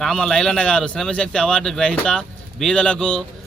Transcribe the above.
కామ లైలన్న గారు శ్రమశక్తి అవార్డు గ్రహీత, బీదలకు